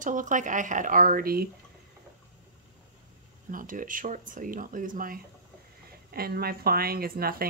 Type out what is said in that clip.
To look like I had already, and I'll do it short so you don't lose my, and my plying is nothing.